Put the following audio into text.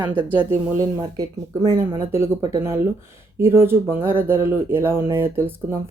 అంతర్జాతీయ మూల్యం మార్కెట్ ముఖ్యమైన మన తెలుగు పట్టణాల్లో ఈరోజు బంగారు ధరలు ఎలా ఉన్నాయో తెలుసుకుందాం.